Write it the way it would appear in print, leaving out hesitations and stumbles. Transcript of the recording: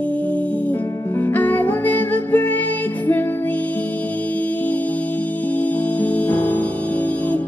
I will never break from thee.